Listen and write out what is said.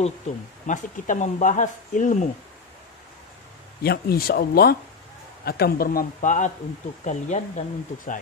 Kultum. Masih kita membahas ilmu yang insya Allah akan bermanfaat untuk kalian dan untuk saya.